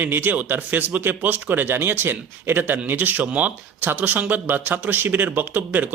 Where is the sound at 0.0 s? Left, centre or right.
Right.